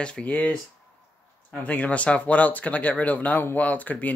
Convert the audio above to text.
For years. I'm thinking to myself, what else can I get rid of now, and what else could be